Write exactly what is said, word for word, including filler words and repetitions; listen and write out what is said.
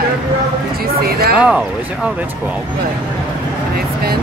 Did you see that? Oh, is it? Oh, that's cool. Look. Can I spin?